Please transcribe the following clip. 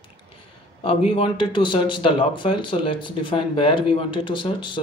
We wanted to search the log file, so let's define where we wanted to search. So